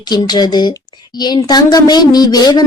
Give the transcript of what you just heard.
இருக்கின்றது. என் தங்கமே, நீ வேதனை.